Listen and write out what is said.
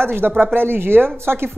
Da própria LG, só que